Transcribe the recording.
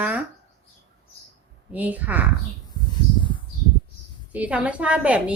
นี่ค่ะ สีธรรมชาติแบบนี้